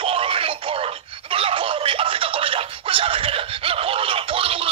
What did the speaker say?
Pooroo meŋ mu pooroo ti. Ntolu la pooroo bii Afrika kono jaŋ, West Africa jaŋ. N na pooroo ɲoŋ poori muru